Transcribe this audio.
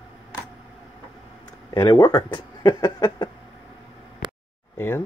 And it worked. And